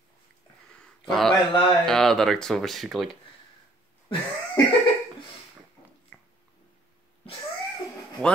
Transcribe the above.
Fuck my life. Ah, dat ruikt zo verschrikkelijk. What?